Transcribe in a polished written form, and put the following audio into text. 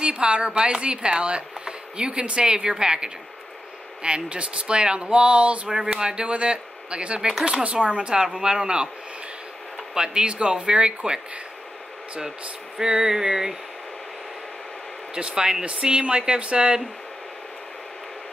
ZPowder by Z Palette, you can save your packaging and just display it on the walls, whatever you want to do with it. Like I said, make Christmas ornaments out of them, I don't know. But these go very quick. So it's very, very, just find the seam, like I've said.